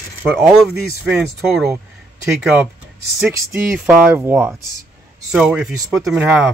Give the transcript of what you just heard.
But all of these fans total take up 65 watts. So if you split them in half,